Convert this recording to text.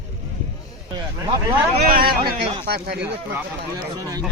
પાછા.